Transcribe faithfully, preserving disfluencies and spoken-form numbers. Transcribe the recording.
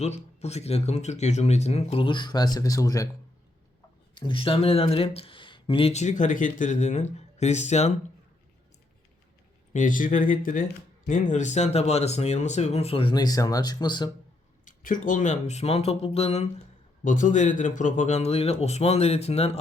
Bu fikir akımı Türkiye Cumhuriyeti'nin kuruluş felsefesi olacak. Güçlenme nedenleri milliyetçilik hareketlerinin Hristiyan milliyetçilik hareketlerinin Hristiyan tabağı arasında yayılması ve bunun sonucunda isyanlar çıkması. Türk olmayan Müslüman topluluklarının Batılı devletlerin propagandalarıyla Osmanlı Devleti'nden